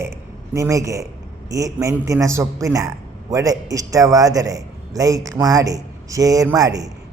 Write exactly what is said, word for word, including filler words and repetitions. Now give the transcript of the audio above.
ನಿಮಗೆ ಈ ಮೆಂತಿನ ಸೊಪ್ಪಿನ ವಡೆ ಇಷ್ಟವಾದರೆ ಲೈಕ್ ಮಾಡಿ, ಶೇರ್ ಮಾಡಿ.